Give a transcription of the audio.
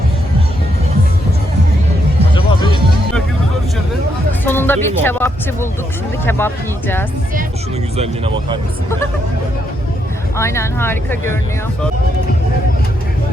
Acaba bir Sonunda bir kebapçı bulduk. Şimdi kebap yiyeceğiz. Şunun güzelliğine bakar mısın? Aynen, harika görünüyor.